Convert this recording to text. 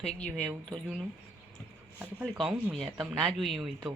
થઈ ગયું છે એવું તો જૂનું. આ તો ખાલી કહું હું યાર, તમે ના જોયું હોય તો.